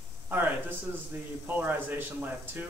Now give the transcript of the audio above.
Alright, this is the Polarization Lab 2.